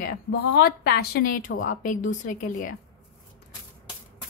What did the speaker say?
बहुत पैशनेट हो आप एक दूसरे के लिए।